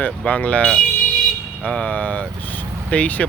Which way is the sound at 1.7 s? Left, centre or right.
Left.